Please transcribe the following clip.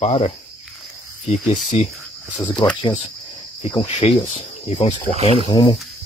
Para, fica essas grotinhas ficam cheias e vão escorrendo rumo.